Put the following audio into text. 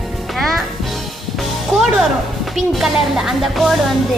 கோடு வரும் பிங்க் கலரில். அந்த கோடு வந்து.